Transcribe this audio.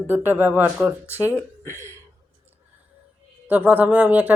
দুধটা ব্যবহার করছি। তো প্রথমে আমি একটা